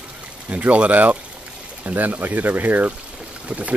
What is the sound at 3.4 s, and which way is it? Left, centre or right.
Speech, right.